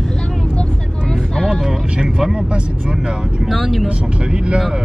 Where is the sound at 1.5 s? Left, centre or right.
Centre.